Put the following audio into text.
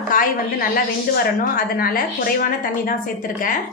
காய் வந்து நல்லா வெந்து வரணும், அதனால் குறைவான தண்ணி தான் சேர்த்துருக்கேன்.